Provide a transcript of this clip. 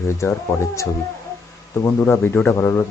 হয়ে যাওয়ার পরের ছবি। তো বন্ধুরা, ভিডিওটা ভালো লাগলে।